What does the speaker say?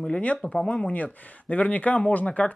или нет, но, по-моему, нет. Наверняка можно как-то